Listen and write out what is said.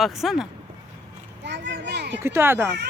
Baksana. Bu kötü adam.